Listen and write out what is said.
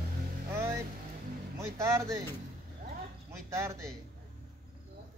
Ay, muy tarde. Muy tarde.